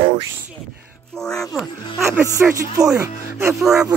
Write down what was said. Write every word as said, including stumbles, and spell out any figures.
Oh shit! Forever! I've been searching for you, and forever.